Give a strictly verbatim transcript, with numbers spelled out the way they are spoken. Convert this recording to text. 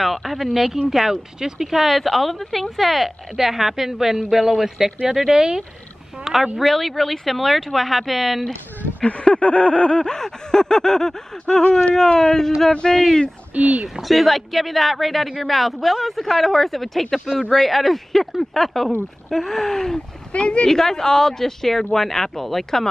I have a nagging doubt just because all of the things that, that happened when Willow was sick the other day are really, really similar to what happened. Oh my gosh, that face. Eat. She's like, give me that right out of your mouth. Willow's the kind of horse that would take the food right out of your mouth. You guys all just shared one apple. Like, come on.